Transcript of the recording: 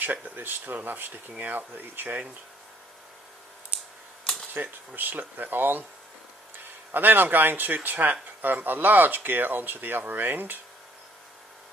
Check that there's still enough sticking out at each end. That's it, we'll slip that on. And then I'm going to tap a large gear onto the other end.